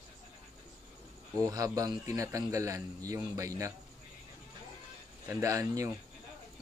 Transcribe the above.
O habang tinatanggalan yung bayna. Tandaan nyo.